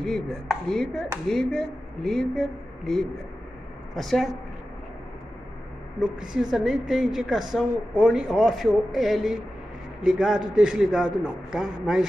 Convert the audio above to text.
Liga, liga, liga, liga, liga. Tá certo? Não precisa nem ter indicação on, off ou L ligado, desligado não, tá? Mas